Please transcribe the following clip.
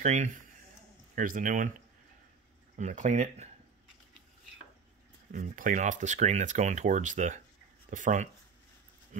Screen. Here's the new one. I'm going to clean it and clean off the screen that's going towards the front.